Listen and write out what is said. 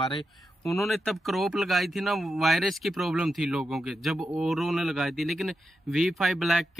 हमारे उन्होंने तब क्रॉप लगाई थी ना, वायरस की प्रॉब्लम थी लोगों के जब औरों ने लगाई थी, लेकिन V5 black.